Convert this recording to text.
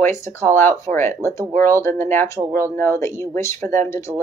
Voice to call out for it. Let the world and the natural world know that you wish for them to deliver.